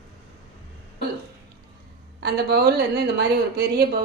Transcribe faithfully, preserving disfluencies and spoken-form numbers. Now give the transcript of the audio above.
அந்த பவுல்லேருந்து இந்த மாதிரி ஒரு பெரிய பவுல்.